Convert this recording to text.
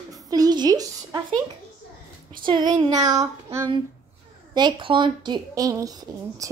Flea juice, I think. So then now, they can't do anything to